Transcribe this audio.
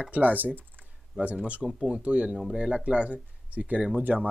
Clase, lo hacemos con punto y el nombre de la clase. Si queremos llamar